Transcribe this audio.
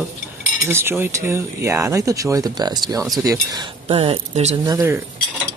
Is this Joy too? Yeah, I like the Joy the best, to be honest with you. But there's another.